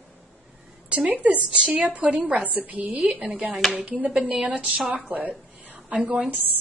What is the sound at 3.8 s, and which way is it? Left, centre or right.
A woman's voice, right.